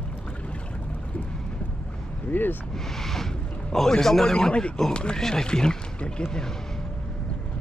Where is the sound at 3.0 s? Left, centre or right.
Centre.